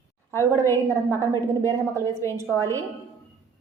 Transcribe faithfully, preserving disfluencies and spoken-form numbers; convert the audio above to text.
అవి కూడా వేగిన తర్వాత పక్కన పెట్టుకుని బీరకాయ ముక్కలు వేసి వేయించుకోవాలి.